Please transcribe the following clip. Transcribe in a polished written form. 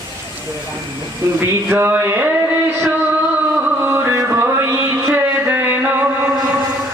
বিজয়ের সুর বইছে যেন।